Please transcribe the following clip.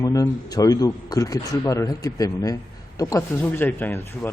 저희도 그렇게 출발을 했기 때문에 똑같은 소비자 입장에서 출발.